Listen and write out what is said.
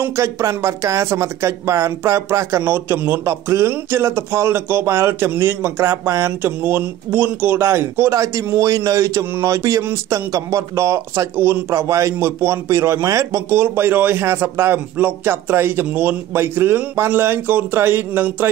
ក្នុងកិច្ចប្រតិបត្តិការសមត្ថកិច្ចបានប្រើប្រាស់កាណូតចំនួន10គ្រឿងជាលទ្ធផលនគរបាលជំនាញបង្ក្រាបបានចំនួន4គោលដៅ។ គោលដៅទី1នៅចំណុចពាមស្ទឹងកំបុតដកសាច់អួនប្រវែង1200ម៉ែត្របង្គោល350ដើមលុកចាប់ត្រីចំនួន3គ្រឿងបានលែងកូនត្រីនិងត្រី។